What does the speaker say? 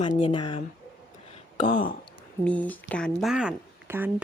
มัญญนาม ก็มีการบ้านการ